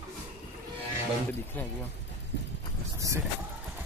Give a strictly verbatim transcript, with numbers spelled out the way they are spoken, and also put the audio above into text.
बंद दिख रहे हैं अभी हम।